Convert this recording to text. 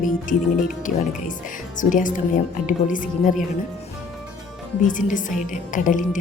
Wait ചെയ്തിങ്ങനെ ഇരിക്കുകയാണ് guys. സൂര്യാസ്തമയം അടിപൊളി സീനറിയാണ്. ബീച്ചിന്റെ സൈഡ് കടലിന്റെ.